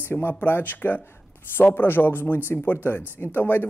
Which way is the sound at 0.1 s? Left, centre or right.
Left.